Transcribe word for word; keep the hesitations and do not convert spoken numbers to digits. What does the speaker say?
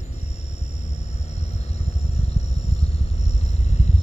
(no speech)